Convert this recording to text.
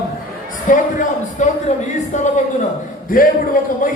స్తోత్రం, స్తోత్రం. ఈ స్థలమందున దేవుడు ఒక.